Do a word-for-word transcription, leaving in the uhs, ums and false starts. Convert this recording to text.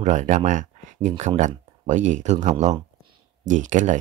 Rời drama nhưng không đành, bởi vì thương Hồng Loan, vì cái lời.